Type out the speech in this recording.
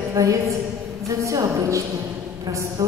Творец за все обычное, простое.